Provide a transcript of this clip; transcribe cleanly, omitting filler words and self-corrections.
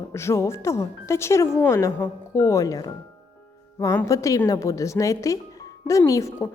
Жовтого та червоного кольору. Вам потрібно буде знайти домівку.